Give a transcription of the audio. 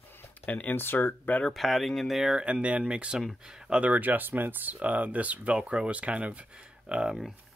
and insert better padding in there and then make some other adjustments. This Velcro is kind of